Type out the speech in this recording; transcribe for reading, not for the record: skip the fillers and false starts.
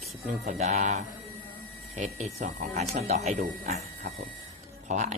คลิปหนึ่งผมจะ test ในส่วนของการเชื่อมต่อให้ดูอ่ะครับผม เพราะว่า